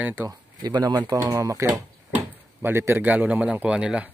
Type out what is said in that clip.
Ito, iba naman po ang mamakyaw. Bali pergalo naman ang kuha nila.